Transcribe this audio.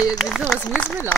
Wieso, was müssen wir?